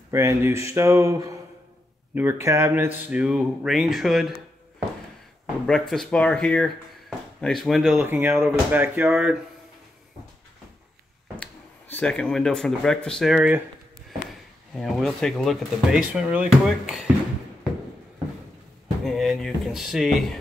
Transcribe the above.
Brand new stove, newer cabinets, new range hood, little breakfast bar here. Nice window looking out over the backyard. Second window from the breakfast area. And we'll take a look at the basement really quick. And you can see